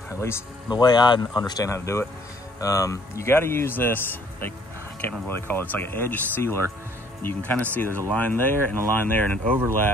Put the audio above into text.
At least the way I understand how to do it. You got to use this, I can't remember what they call it. It's like an edge sealer. You can kind of see there's a line there and a line there, and it overlaps.